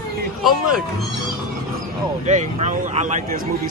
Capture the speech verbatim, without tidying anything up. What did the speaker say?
Oh, look. Oh, dang, bro. I like this movie.